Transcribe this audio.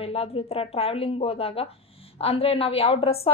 ಎಲ್ಲಾದರೂ ಈ ಥರ ಟ್ರಾವೆಲಿಂಗ್ ಹೋದಾಗ ಅಂದರೆ ನಾವು ಯಾವ ಡ್ರೆಸ್.